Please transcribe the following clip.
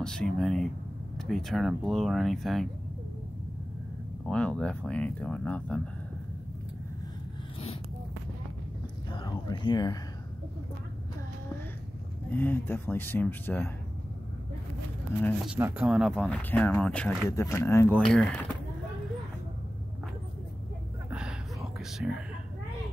Don't see many to be turning blue or anything. The oil definitely ain't doing nothing. Not over here. Yeah, it definitely seems to. It's not coming up on the camera. I'll try to get a different angle here. Focus here.